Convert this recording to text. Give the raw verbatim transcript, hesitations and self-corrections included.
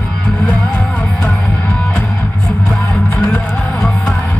To love, find somebody to love, find.